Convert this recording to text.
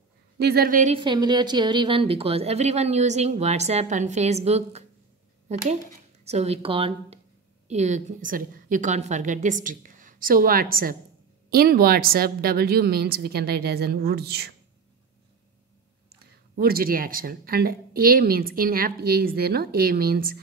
These are very familiar to everyone because everyone using WhatsApp and Facebook. Okay, so we can't, you can't forget this trick. So WhatsApp. In WhatsApp, W means we can write as an Wurtz reaction, and A means in app A is there, no? A means